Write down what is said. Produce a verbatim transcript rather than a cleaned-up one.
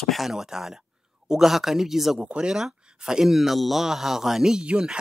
Subhanahu wa ta'ala, ugahakana ibyiza gukorera, fa inna Allaha ghaniyun.